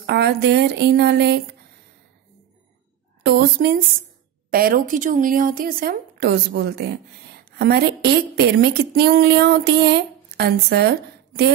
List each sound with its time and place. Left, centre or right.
0.0 s speech: right
3.3 s a woman's voice: right